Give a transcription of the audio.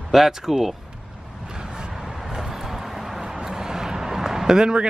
That's cool. And then we're